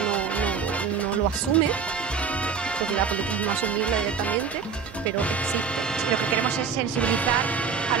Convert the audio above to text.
No lo asume, porque la política es no asumirla directamente, pero existe. Lo que queremos es sensibilizar a